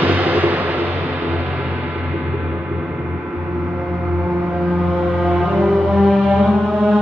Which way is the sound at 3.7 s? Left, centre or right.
Right.